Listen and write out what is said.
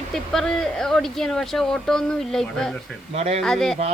Tipper ഓടിക്കുകയാണ്, പക്ഷെ auto ഒന്നും ഇല്ല ഇപ്പം. അതെ.